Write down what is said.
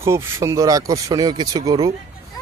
খুব সুন্দর আকর্ষণীয় কিছু গরু।